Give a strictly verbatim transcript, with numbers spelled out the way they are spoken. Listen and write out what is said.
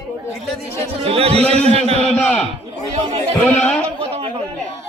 జిల్లా తీసేస్తారట. పోనా?